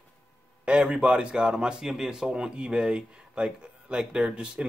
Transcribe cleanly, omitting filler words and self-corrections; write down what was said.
Everybody's got them. I see them being sold on eBay like they're just